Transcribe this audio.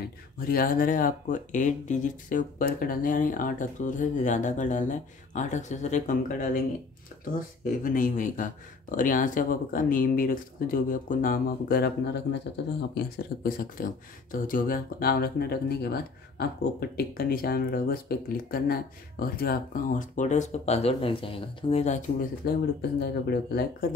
और याद रहे आपको 8 डिजिट से ऊपर का डालना है, यानी 8 अक्षरों से ज़्यादा का डालना है। 8 अक्षरों से कम का डालेंगे तो सेव नहीं होएगा। और यहाँ से आप आपका नेम भी रख सकते हो, जो भी आपको नाम आप अगर अपना रखना चाहते हो तो आप यहाँ से रख भी सकते हो। तो जो भी आपको नाम रखने के बाद आपको ऊपर टिक का निशान होगा, उस पर क्लिक करना है और जो आपका हॉटस्पॉट है उस पर पासवर्ड लग जाएगा। तो गाइस आज की वीडियो से इतना ही। वीडियो पसंद आए तो वीडियो को लाइक कर।